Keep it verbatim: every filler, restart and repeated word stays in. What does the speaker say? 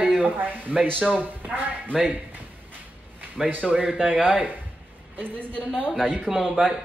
Okay. Make sure. All right. Make, make sure everything all right. Is this good enough? Now you come on back.